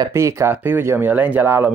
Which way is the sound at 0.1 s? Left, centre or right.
Right.